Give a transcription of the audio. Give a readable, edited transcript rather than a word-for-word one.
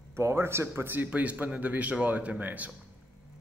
Povrće, pa ispadne da više volite meso.